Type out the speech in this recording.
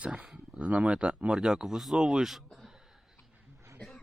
З намета мордяку висовуєш.